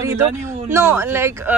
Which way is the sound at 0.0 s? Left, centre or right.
Centre.